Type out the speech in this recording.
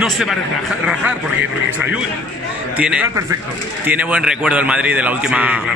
No se va a rajar porque es la Juve. Tiene perfecto. Tiene buen recuerdo el Madrid de la última.